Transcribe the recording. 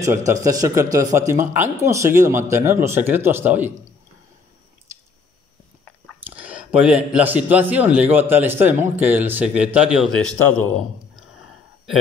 El tercer secreto de Fátima, han conseguido mantenerlo secreto hasta hoy. Pues bien, la situación llegó a tal extremo que el secretario de Estado